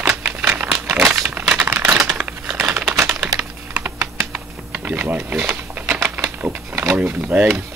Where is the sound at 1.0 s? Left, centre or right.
Right.